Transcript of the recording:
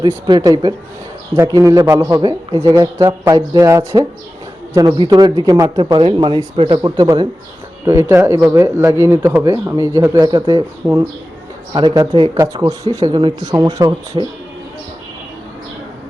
Spray টাইপের, যাকে নিলে ভালো হবে। এই জায়গায় একটা পাইপ দেওয়া আছে যেন ভিতরের দিকে মারতে পারেন, মানে স্প্রেটা করতে পারেন। তো এটা এভাবে লাগিয়ে নিতে হবে। আমি যেহেতু এক হাতে ফোন আরেক হাতে কাজ করছি সেজন্য একটু সমস্যা হচ্ছে।